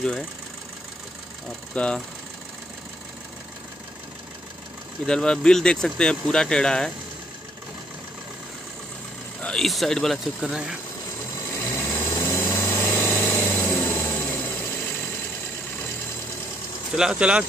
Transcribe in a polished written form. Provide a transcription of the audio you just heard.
जो है आपका इधर वाला बिल देख सकते हैं पूरा टेढ़ा है। इस साइड वाला चेक कर रहे हैं। चलाओ चलाओ।